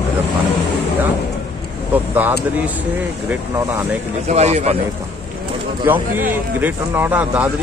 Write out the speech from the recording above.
जब थाने में दिया तो दादरी से ग्रेटर नोएडा आने के लिए कोई रास्ता नहीं था, क्योंकि ग्रेटर नोएडा दादरी।